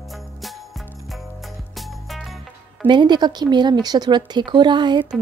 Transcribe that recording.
मैंने देखा कि मेरा मिक्सचर थोड़ा थिक हो रहा है, तो